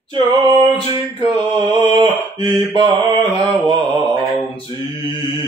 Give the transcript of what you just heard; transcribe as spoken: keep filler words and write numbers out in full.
究竟可以把它忘记？